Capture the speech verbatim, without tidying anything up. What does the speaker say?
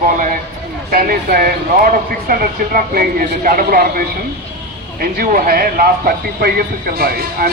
Ball है, tennis है, lot of six hundred children playing. Charitable organization N G O है, last thirty five years से चल रहा है।